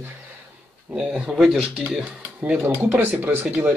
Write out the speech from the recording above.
выдержки в медном купоросе происходила